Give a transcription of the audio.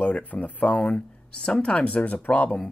Load it from the phone. Sometimes there's a problem.